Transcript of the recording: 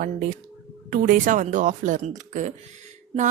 1 டே 2 டேஸாக வந்து ஆஃபில் இருந்திருக்கு. நான்.